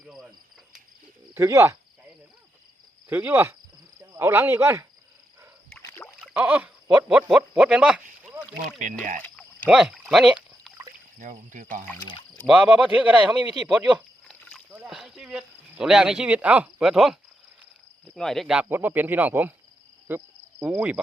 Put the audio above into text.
ถืกอยู่บ่ ถืกอยู่บ่ เอาหลังนี่ก่อน เอา ปลด ปลด ปลด ปลดเป็นบ่ บ่เป็นเด้อ้าย โอ้ย มานี่ เดี๋ยวผมถือกล้องให้อยู่ บ่ บ่ถือก็ได้ เขามีวิธีปลดอยู่ ตัวแรกในชีวิต ตัวแรกในชีวิต เอา เปิดถุง เด็กน้อยเด็กดากปลดบ่เป็นพี่น้องผม ปึ๊บ อุ้ย บัก